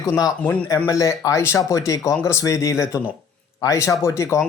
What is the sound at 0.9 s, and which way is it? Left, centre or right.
Speech, left.